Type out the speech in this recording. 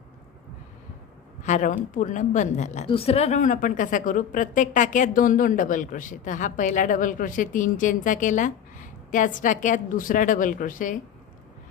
हा राऊंड पूर्ण बंद झाला. दुसरा राऊंड आपण कसा करू? प्रत्येक टाक्यात दोन दोन डबल क्रोशे. तर हा पहिला डबल क्रोशे तीन चेनचा केला, त्याच टाक्यात दुसरा डबल क्रोशे.